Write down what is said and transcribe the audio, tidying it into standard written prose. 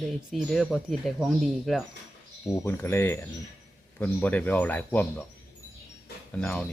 เด้อ FC เด้อ พ่อทิดได้ของดีอีกแล้ว ปู่เพิ่นก็เลย เพิ่นบ่ได้ไปเว้าหลายความดอก เพิ่นเอาน